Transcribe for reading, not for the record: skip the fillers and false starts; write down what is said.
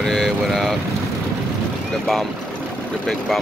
Without the bump, the big bump.